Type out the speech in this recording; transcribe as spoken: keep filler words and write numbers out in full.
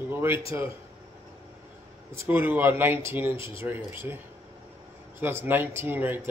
We'll go right to, let's go to uh, nineteen inches right here, see? So that's nineteen right there.